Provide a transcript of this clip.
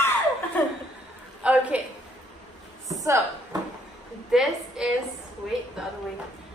Okay, so this is, wait, the other way.